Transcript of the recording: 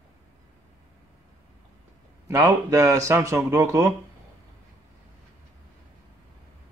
Now the Samsung logo.